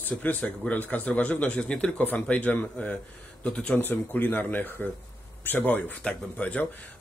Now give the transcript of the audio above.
Cyprysek, Góralska Zdrowa Żywność jest nie tylko fanpage'em dotyczącym kulinarnych przebojów, tak bym powiedział.